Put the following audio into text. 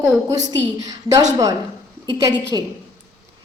कुस्ती, डॉजबॉल इत्यादी खेळ.